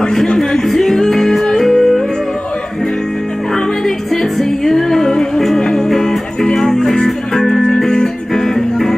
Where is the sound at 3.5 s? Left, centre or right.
Centre.